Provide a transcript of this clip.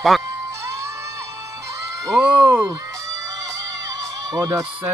Oh! Oh, that's